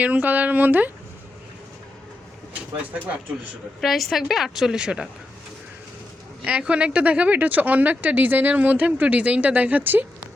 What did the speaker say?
Maroon কালারের মধ্যে। Price থাকবে 4800 টাকা। প্রাইস থাকবে 4800 টাকা। এখন একটা দেখাবো, এটা হচ্ছে অন্য একটা ডিজাইনের মধ্যে, একটু ডিজাইনটা দেখাচ্ছি।